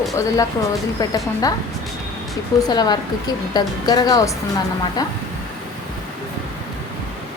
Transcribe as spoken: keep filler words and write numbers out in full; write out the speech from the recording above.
వదలకు వదిలిపెట్టకుండా ఈ పూసల వర్క్కి దగ్గరగా వస్తుందన్నమాట.